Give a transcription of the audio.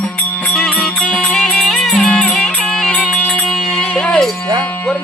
ஒரு.